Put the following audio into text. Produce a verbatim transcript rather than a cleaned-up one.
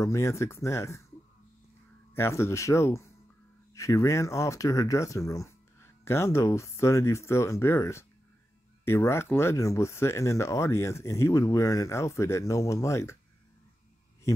Romantic snack. After the show, she ran off to her dressing room. Gonzo suddenly felt embarrassed. A rock legend was sitting in the audience, and he was wearing an outfit that no one liked. He